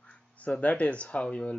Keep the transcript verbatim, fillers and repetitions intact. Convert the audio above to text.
So that is how you will